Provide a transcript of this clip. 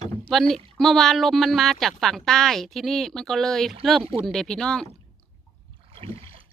วันนี้เมื่อวานลมมันมาจากฝั่งใต้ ที่นี่มันก็เลยเริ่มอุ่นเด้พี่น้อง